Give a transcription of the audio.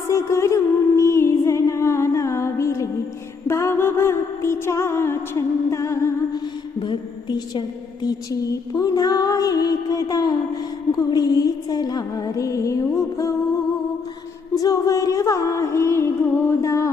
गुरूंनी जना लाविले भावभक्तीच्या छंदा. भक्तिशक्तीची पुन्हा एकदा गुढी चला रे उभवू. जोवर वाहे गोदा.